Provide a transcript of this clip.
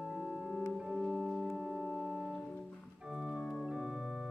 (no speech)